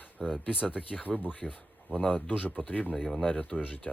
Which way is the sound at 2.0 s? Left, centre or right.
Left.